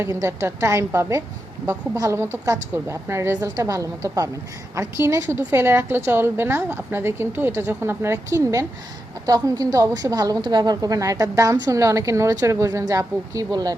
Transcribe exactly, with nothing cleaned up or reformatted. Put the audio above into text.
কিন্তু একটা টাইম পাবে বা খুব ভালো মতো কাজ করবে, আপনার রেজাল্টটা ভালো মতো পাবেন। আর কিনে শুধু ফেলে রাখলে চলবে না, আপনাদের কিন্তু এটা যখন আপনারা কিনবেন তখন কিন্তু অবশ্যই ভালো মতো ব্যবহার করবেন। আর এটার দাম শুনলে অনেকে নড়ে চড়ে বসবেন যে আপু কী বললেন।